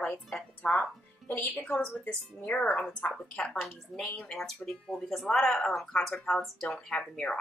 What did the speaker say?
Lights at the top. And it even comes with this mirror on the top with Kat Von D's name, and that's really cool because a lot of contour palettes don't have the mirror.